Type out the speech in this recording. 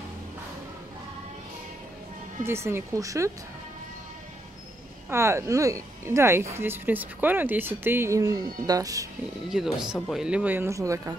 Здесь они кушают. Ну да, их здесь, в принципе, кормят, если ты им дашь еду с собой, либо ее нужно заказывать.